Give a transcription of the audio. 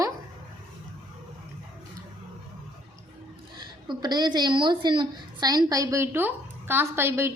இப்போ பிரதியிடு செய்யும் போது sine pi by 2 cos pi by.